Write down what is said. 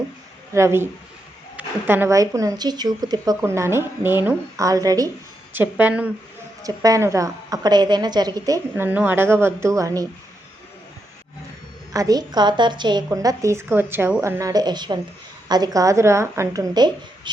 రవి. తనవైపు నుంచి చూపు తిప్పకుండానే నేను ఆల్ రెడీ చెప్పానురా అక్కడ ఏదైనా జరిగితే నన్ను అడగవద్దు అని. అది ఖాతరు చేయకుండా తీసుకువచ్చావు అన్నాడు యశ్వంత్. అది కాదురా అంటుంటే.